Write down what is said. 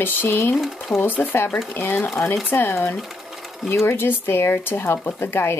Machine pulls the fabric in on its own. You are just there to help with the guidance.